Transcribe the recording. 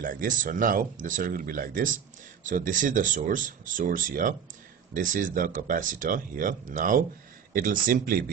Like this. So now the circuit will be like this. So this is the source here. This is the capacitor here. Now it will simply be